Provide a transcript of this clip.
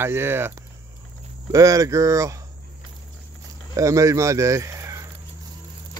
Yeah. That a girl. That made my day.